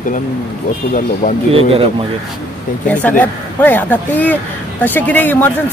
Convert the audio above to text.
हॉस्पिटलान वचपा जाल्लो 108 मागीर. हे सगळे पळय आतां ती तशें कितें इमर्जन्सी.